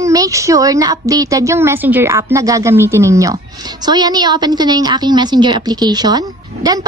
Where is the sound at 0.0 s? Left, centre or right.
Centre.